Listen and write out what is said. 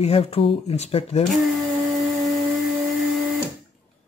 We have to inspect them.